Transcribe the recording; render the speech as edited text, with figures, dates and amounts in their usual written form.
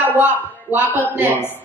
Wop. Wop up next.